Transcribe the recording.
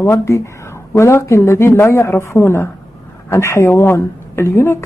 وردي، ولكن الذين لا يعرفون عن حيوان اليونك.